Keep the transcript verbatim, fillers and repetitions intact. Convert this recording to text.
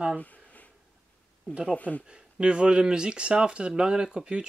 Gaan droppen. Nu, voor de muziek zelf, het is belangrijk op YouTube.